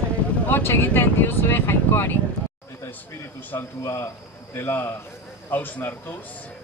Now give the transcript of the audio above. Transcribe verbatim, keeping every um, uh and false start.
Hots egiten diozue Jainkoari. Eta Espiritu Santua dela hausnartuz.